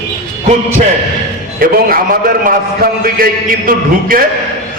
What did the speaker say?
খুঁজছে এবং আমাদের মাঝখান দিকে কিন্তু ঢুকে।